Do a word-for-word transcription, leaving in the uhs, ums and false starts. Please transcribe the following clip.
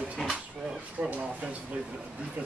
Team struggling offensively, the defense.